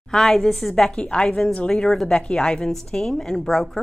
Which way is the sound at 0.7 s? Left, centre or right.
Centre.